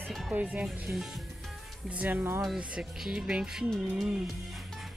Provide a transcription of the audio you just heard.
Esse coisinha aqui, 19, esse aqui, bem fininho.